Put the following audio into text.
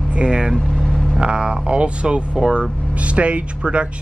and also for stage production.